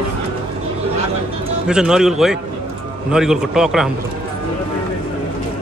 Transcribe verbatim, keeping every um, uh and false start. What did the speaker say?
यो चाहिँ नरिवलको है, नरिवलको टक्रा खानुपर्छ।